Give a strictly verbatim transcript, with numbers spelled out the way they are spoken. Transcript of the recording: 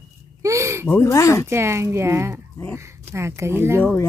Bụi quá. Khẩu trang dạ. Ừ. Bà kỹ lắm. Vô.